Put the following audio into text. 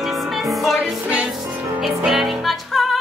Dismissed. Or dismissed. It's getting much harder.